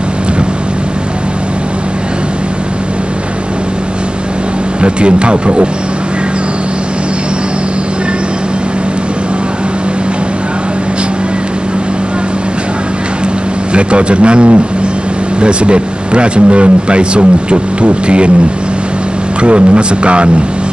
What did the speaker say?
นะครับ และเทียนเท่าพระอบ และต่อจากนั้น ได้เสด็จพระราชดำเนินไปทรงจุดธูปเทียน เครื่องนมัสการ